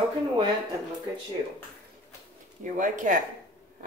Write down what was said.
Soaking wet, and look at you. Your white cat.